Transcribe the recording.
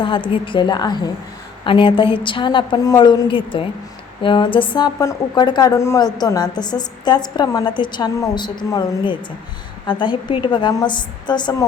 हात घेतलेला आहे आणि आता हे छान आपण मळून घेतोय. जसं आपण उकड काढून मळतो ना तसंच त्याच प्रमाणात हे छान मऊसूत मळून घ्यायचं. आता हे पीठ बघा मस्त असं.